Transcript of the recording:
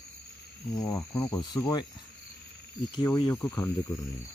うわ、この子すごい勢いよく噛んでくるね。